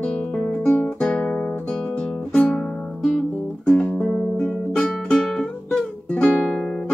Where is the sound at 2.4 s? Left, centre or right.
Centre.